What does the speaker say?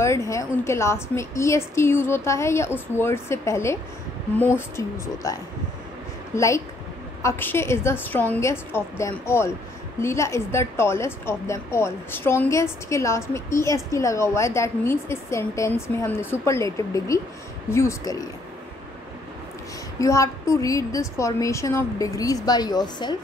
Word हैं उनके last में EST use होता है या उस वर्ड से पहले मोस्ट यूज़ होता है। Like Akshay is the strongest of them all, Leela is the tallest of them all. Strongest के लास्ट में EST लगा हुआ है, that means इस सेंटेंस में हमने superlative degree use करी है। You have to read this formation of degrees by yourself.